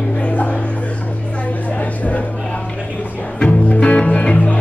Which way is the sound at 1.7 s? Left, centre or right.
Left.